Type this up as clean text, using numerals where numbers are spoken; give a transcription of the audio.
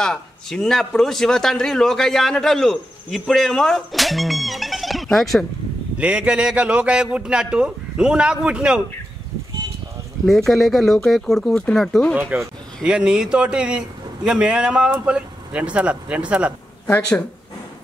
చిన్నప్పుడు శివతండ్రి లోకయ్య అనేటోళ్ళు, ఇప్పుడేమో యాక్షన్. లేక లేక లోకయ్య పుట్టినట్టు నువ్వు నాకు పుట్టినావు. లేక లేక లోకయ్య కొడుకు పుట్టినట్టు. Okay okay. ఇక నీతోటి ఇది ఇక మేనమామ పొలి రెండు సార్లు రెండు సార్లు. యాక్షన్.